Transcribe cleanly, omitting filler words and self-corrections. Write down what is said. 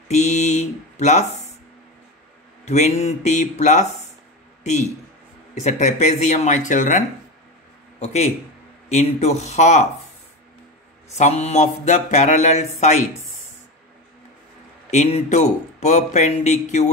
T plus 20 plus T. It's a trapezium, my children. Okay, into half sum of the parallel sides into perpendicular.